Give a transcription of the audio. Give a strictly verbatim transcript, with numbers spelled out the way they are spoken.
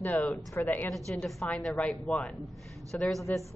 Node for the antigen to find the right one. So there's this